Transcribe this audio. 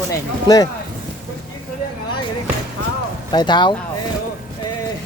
นี่ ไต่เท้า